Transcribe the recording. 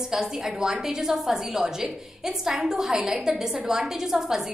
Discuss the advantages of fuzzy logic, it's time to highlight the disadvantages of fuzzy